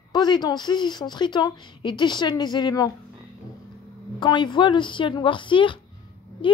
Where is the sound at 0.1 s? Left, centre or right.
Centre.